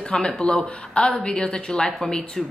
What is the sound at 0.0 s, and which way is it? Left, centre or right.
A woman's voice, centre.